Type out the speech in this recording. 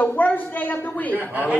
The worst day of the week.